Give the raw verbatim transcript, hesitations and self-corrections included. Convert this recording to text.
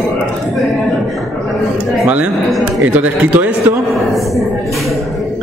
¿Vale? Entonces quito esto.